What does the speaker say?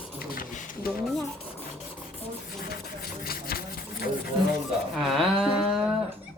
농약. 잘 나온다. 아.